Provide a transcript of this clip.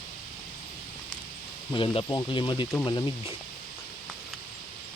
Maganda po ang klima dito, malamig.